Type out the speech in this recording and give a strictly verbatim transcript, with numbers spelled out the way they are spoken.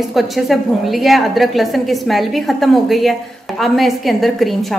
इसको अच्छे से भून लिया है, अदरक लहसुन की स्मेल भी ख़त्म हो गई है। अब मैं इसके अंदर क्रीम शामिल।